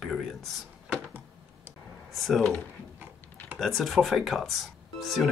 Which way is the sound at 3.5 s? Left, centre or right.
Centre.